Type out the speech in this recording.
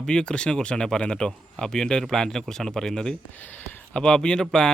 അബിയു കൃഷിനെ കുറിച്ചാണ് പറയുന്നത് കേട്ടോ. അബിയുന്റെ ഒരു പ്ലാന്റിനെ കുറിച്ചാണ് പറയുന്നത്. അപ്പോൾ അബിയുന്റെ